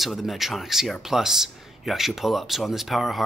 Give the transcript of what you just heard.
So with the Medtronic CR Plus, you actually pull up. So on this PowerHeart,